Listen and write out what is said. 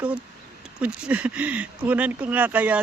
Kunan ko nga kaya.